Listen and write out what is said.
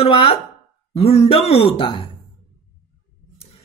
बाद मुंडम होता है।